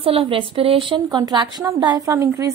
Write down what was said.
Of respiration, contraction of diaphragm increases.